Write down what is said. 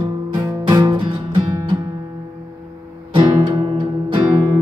(no speech)